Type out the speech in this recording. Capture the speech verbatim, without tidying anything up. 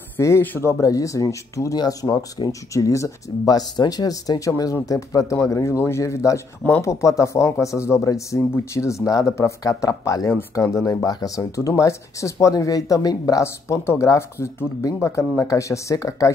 Fecho, dobradiça, gente, tudo em aço inox que a gente utiliza, bastante resistente ao mesmo tempo para ter uma grande longevidade. Uma ampla plataforma com essas dobradiças embutidas, nada para ficar atrapalhando, ficar andando na embarcação e tudo mais. Vocês podem ver aí também braços pantográficos e tudo bem bacana na caixa seca, caixa